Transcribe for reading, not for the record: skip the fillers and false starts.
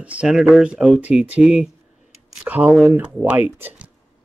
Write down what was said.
Senators, OTT, Colin White.